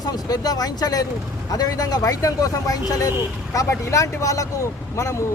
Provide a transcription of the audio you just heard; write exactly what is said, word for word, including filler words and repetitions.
శ్రద్ధ వహించలేదు, అదేవిధంగా వైద్యం కోసం వహించలేదు. కాబట్టి ఇలాంటి వాళ్లకు మనము.